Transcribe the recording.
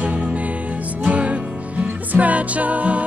Is worth the scratch.